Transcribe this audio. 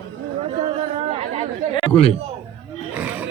ಮಾಡ್ಕೊಳ್ಳಿ.